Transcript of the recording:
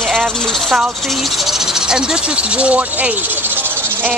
Avenue Southeast, and this is Ward 8.